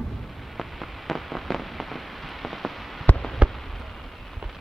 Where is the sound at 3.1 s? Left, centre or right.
Centre.